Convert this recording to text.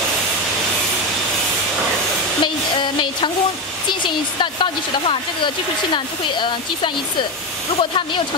每成功进行一次倒计时的话，这个计数器呢就会计算一次。如果它没有成。